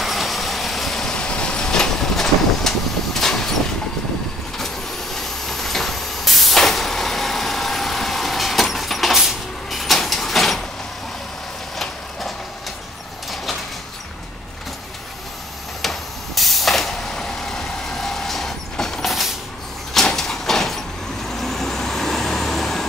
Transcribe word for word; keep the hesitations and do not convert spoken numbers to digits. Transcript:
(no speech)